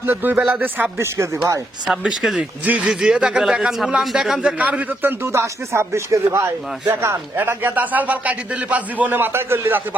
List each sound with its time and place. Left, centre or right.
0.0 s a man's voice: right
0.3 s a man's voice: centre
0.6 s speech: right
1.9 s a man's voice: centre
5.2 s speech: right
7.3 s a man's voice: right